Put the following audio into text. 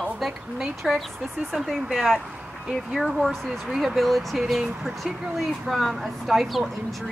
Pelvic matrix. This is something that if your horse is rehabilitating, particularly from a stifle injury,